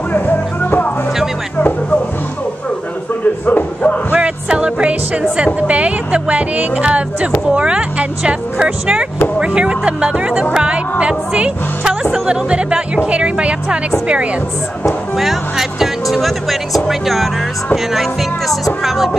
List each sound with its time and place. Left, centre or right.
0.1 s music: left
3.4 s music: left
4.1 s speech: right
10.6 s music: right
11.8 s music: centre
12.3 s speech: right
15.1 s speech: centre
18.8 s music: centre